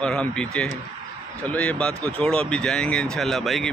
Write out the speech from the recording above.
और हम पीछे हैं। चलो ये बात को छोड़ो, अभी जाएंगे इंशाल्लाह भाई की।